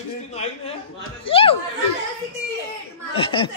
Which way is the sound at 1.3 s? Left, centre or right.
Centre.